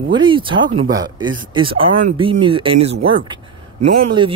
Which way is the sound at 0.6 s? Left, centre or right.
Right.